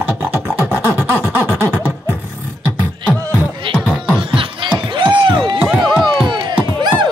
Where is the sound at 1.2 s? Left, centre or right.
Right.